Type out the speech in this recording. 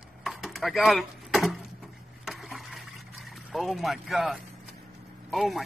I got him. Oh my God. Oh my.